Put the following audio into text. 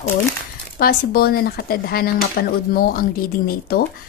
Possible na nakatadhanang mapanood mo ang reading na ito.